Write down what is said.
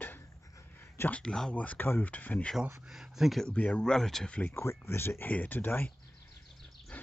Just Lulworth Cove to finish off. I think it'll be a relatively quick visit here today.